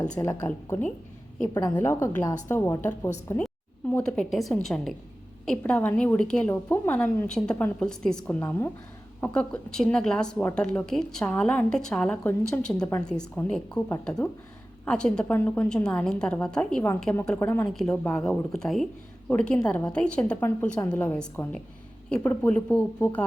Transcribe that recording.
కలిసేలా కలుపుకుని ఇప్పుడు అందులో ఒక గ్లాస్తో వాటర్ పోసుకుని మూత పెట్టేసి ఉంచండి. ఇప్పుడు అవన్నీ ఉడికేలోపు మనం చింతపండు పులుసు తీసుకుందాము. ఒక చిన్న గ్లాస్ వాటర్లోకి చాలా అంటే చాలా కొంచెం చింతపండు తీసుకోండి, ఎక్కువ పట్టదు. ఆ చింతపండు కొంచెం నానిన తర్వాత ఈ వంకాయ ముక్కలు కూడా మనకి బాగా ఉడుకుతాయి. ఉడికిన తర్వాత ఈ చింతపండు పులుసు అందులో వేసుకోండి. ఇప్పుడు పులుపు, ఉప్పు,